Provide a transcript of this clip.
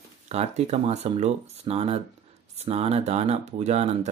కార్తీక మాసంలో స్నానదాన పూజానంతరం.